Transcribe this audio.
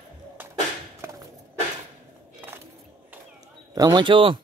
Pero Moncho.